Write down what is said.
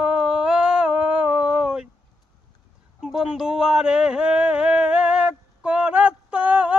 বন্ধু আরে করত।